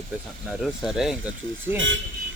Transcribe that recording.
చెప్పేసి అంటున్నారు. సరే ఇంకా చూసి.